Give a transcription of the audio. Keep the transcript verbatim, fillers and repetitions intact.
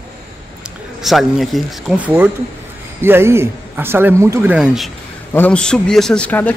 Salinha aqui, conforto. E aí, a sala é muito grande. Nós vamos subir essa escada aqui.